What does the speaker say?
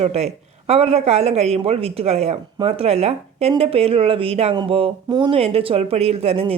അവരുടെ കാലം കഴിയുമ്പോൾ വിറ്റ് കളയാം. മാത്രമല്ല, എന്റെ പേരിലുള്ള വീടാകുമ്പോൾ മൂന്നും എന്റെ ചൊൽപ്പടിയിൽ തന്നെ.